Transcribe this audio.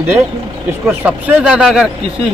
दे। इसको सबसे ज़्यादा अगर किसी।